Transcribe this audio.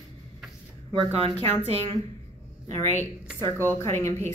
Work on counting. All right, circle, cutting and pasting.